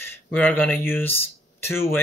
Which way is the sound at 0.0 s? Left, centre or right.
Centre.